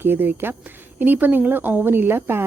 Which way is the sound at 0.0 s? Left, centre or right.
Right.